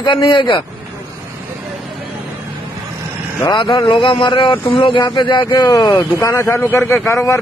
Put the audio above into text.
नहीं है क्या? धड़ाधड़ लोग मर रहे और तुम लोग यहाँ पे जाके दुकाना चालू करके कारोबार।